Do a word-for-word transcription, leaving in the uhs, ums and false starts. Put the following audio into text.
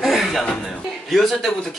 하지 않았나요? 리허설 때부터.